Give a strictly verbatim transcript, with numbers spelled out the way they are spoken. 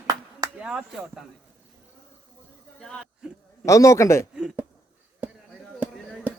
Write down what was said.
അത് നോക്കണ്ടേ?